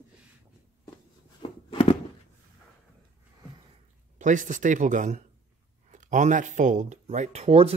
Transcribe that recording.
Place the staple gun on that fold right towards